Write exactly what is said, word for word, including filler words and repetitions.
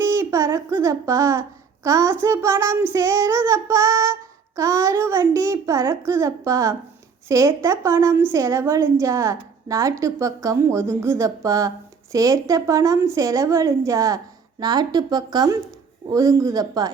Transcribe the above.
பறக்குதப்பா, காசு பணம் சேருதப்பா, காரு வண்டி பறக்குதப்பா. சேர்த்த பணம் செலவழிஞ்சா நாட்டு பக்கம் ஒதுங்குதப்பா. சேர்த்த பணம் செலவழிஞ்சா நாட்டு பக்கம் ஒதுங்குதப்பா.